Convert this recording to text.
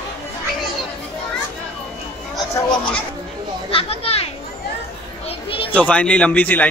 तो फाइनली लंबी सी लाइन।